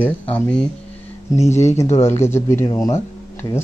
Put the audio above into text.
আমি নিজেই কিন্তু রয়্যাল গ্যাজেট বিডির ওনার, ঠিক আছে।